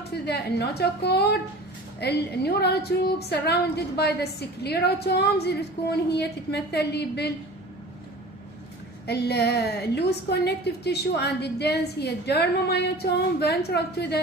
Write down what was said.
To the notochord. ال neural tube surrounded by the sclerotomes اللي تكون هي تتمثل لي بال loose connective tissue and the dense هي dermomyotome. Ventral to the.